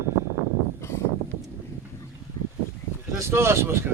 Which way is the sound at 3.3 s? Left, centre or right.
Right.